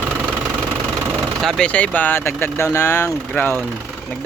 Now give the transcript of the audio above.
Sabi sa iba, dagdag daw ng ground.